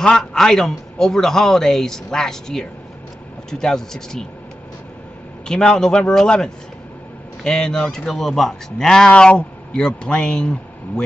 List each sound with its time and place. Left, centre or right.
0.0 s a man's voice: centre
5.5 s a man's voice: centre